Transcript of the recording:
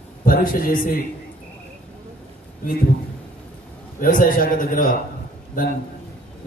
పరీక్ష చేసి వ్యవసాయ శాఖ దగ్గర దాన్ని.